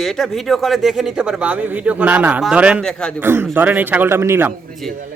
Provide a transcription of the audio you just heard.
এটা ভিডিও কলে দেখে নিতে পারবে, আমি ভিডিও কলে না না, ধরেন দেখা দিব। ধরেন এই ছাগলটা আমি নিলাম। জি।